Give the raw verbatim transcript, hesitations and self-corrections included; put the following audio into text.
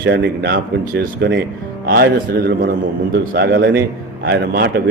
విషయాన్ని జ్ఞాపకం చేసుకొని ఆయన సన్నిధిలో మనము ముందుకు సాగాలని, ఆయన మాట.